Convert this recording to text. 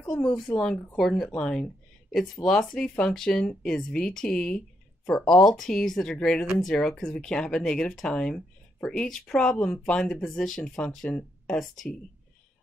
Particle moves along a coordinate line. Its velocity function is vt for all t's that are greater than 0, because we can't have a negative time. For each problem, find the position function st.